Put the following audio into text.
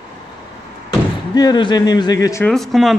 Diğer özelliğimize geçiyoruz. Kumanda.